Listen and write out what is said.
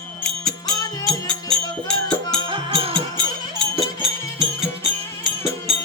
மானே என்னிடம் தருவாய்.